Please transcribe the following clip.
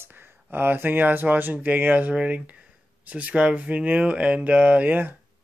Thank you guys for watching. Thank you guys for rating. Subscribe if you're new, and yeah.